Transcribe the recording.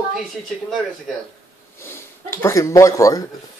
PC chicken nuggets again. Fucking micro.